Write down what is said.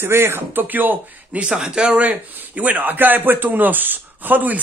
Tokyo, Nissan GTR. Y bueno, acá he puesto unos Hot Wheels.